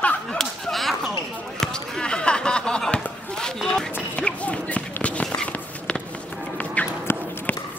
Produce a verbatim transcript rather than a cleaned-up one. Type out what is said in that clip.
Ow!